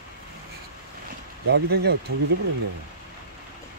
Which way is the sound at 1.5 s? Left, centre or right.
Right.